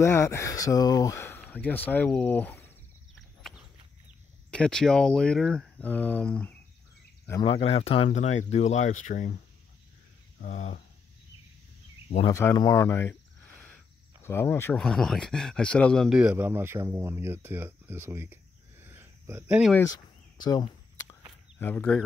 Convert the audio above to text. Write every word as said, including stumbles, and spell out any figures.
That, so I guess I will catch y'all later. Um, I'm not gonna have time tonight to do a live stream. Uh, won't have time tomorrow night. So I'm not sure what I'm like. I said I was gonna do that, but I'm not sure I'm going to get to it this week. But anyways, so have a great